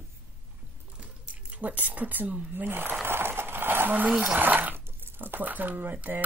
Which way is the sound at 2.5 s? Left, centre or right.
Right.